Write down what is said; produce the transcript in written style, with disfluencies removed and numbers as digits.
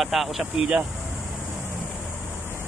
Tao sa pila.